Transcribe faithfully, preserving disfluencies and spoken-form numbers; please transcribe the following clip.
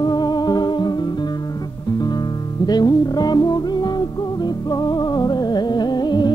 De un ramo blanco de flores.